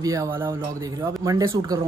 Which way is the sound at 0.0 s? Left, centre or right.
Centre.